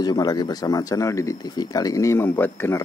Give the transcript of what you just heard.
Jumpa lagi bersama channel Didik TV. Kali ini membuat.